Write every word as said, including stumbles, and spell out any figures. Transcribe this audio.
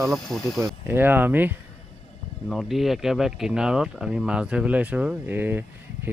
অলপ ফূৰ্তি কৰিম। এয়া আমি নদীৰ একেবাৰে কিনাৰত আমি মাছ ধৰিবলৈ আহিছোঁ। এই।